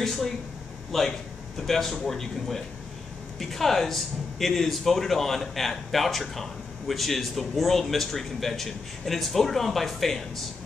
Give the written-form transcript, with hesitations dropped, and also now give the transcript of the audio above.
Seriously, like the best award you can win, because it is voted on at BoucherCon, which is the World Mystery Convention, and it's voted on by fans.